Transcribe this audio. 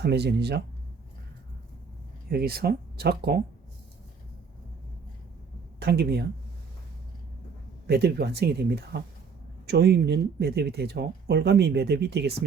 3회전이죠. 여기서 잡고 당기면 매듭이 완성이 됩니다. 조임있는 매듭이 되죠. 올가미 매듭이 되겠습니다.